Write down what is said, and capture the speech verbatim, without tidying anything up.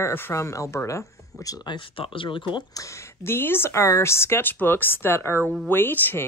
Are from Alberta, which I thought was really cool. These are sketchbooks that are waiting.